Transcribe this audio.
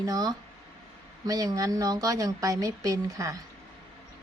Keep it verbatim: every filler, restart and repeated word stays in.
เนาะ ไม่อย่างนั้นน้องก็ยังไปไม่เป็นค่ะ